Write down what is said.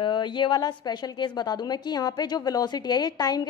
ये वाला special case बता दूं मैं कि यहाँ पे जो वेलोसिटी है ये टाइम के